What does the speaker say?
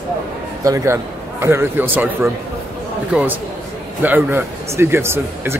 Then again, I don't really feel sorry for him because the owner, Steve Gibson, is a